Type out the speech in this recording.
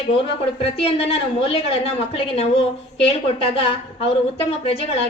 ಗೌರವ ಕೊಡ, ಪ್ರತಿಯೊಂದನ್ನ ನಾವು ಮೌಲ್ಯಗಳನ್ನ ಮಕ್ಕಳಿಗೆ ನಾವು ಕೇಳ್ಕೊಟ್ಟಾಗ ಅವರು ಉತ್ತಮ ಪ್ರಜೆಗಳಾಗಿ.